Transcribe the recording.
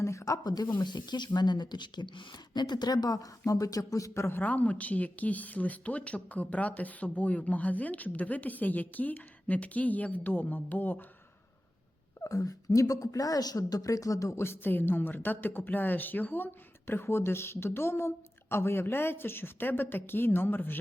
Них, а подивимося, які ж в мене ниточки. Знаєте, треба, мабуть, якусь програму чи якийсь листочок брати з собою в магазин, щоб дивитися, які нитки є вдома. Бо ніби купляєш, от, до прикладу, ось цей номер, да, ти купляєш його, приходиш додому, а виявляється, що в тебе такий номер вже.